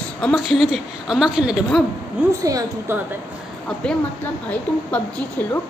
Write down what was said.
अम्मा खेलने दे, अम्मा खेलने दे, वहाँ मुँह से यहाँ जूता आता है। अबे मतलब भाई तुम पबजी खेलो।